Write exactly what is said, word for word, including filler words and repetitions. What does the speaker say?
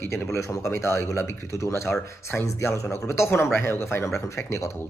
কি জানি বলে সমকামিতা, এগুলা বিকৃত যৌনাচার, সায়েন্স দিয়ে আলোচনা করবে, তখন আমরা হ্যাঁ ওকে ফাইন, আমরা এখন ফ্যাক্ট নিয়ে কথা বলছি।